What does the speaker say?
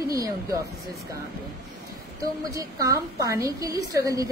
नहीं है उनके ऑफिसेज कहाँ पे। तो मुझे काम पाने के लिए स्ट्रगल नहीं।